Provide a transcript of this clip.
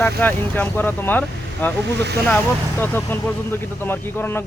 টাকা ইনকাম করা তোমার উপযুক্ত না হবো, ততক্ষণ পর্যন্ত কিন্তু তোমার কি করানো।